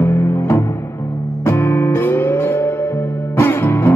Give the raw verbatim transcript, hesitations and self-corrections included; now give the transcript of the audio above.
(no speech)